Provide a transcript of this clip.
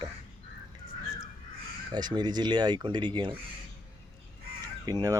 Kashmiri chilli ആയിക്കൊണ്ടിരിക്കുകയാണ്. പിന്നെ.